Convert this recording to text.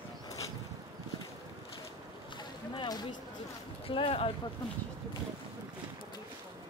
Ne, v bistvu tle ali pa tam čisto.